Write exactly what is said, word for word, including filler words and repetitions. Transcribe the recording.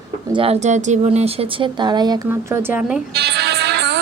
যার যার জীবনে এসেছে তারাই একমাত্র জানে।